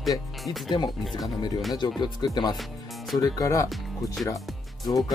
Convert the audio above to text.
て、いつでも水が飲めるような状況を作ってます。それからこちら増加。